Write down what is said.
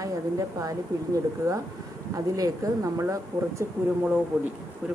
അതിന്റെ പാല് പിഴിഞ്ഞെടുക്കുക. അതിലേക്ക് നമ്മൾ കുറച്ച് കുരുമുളക് പൊടി.